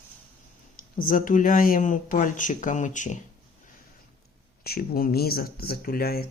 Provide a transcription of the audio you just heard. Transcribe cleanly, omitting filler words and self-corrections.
Затуляємо пальчиками чи в умі затуляєте.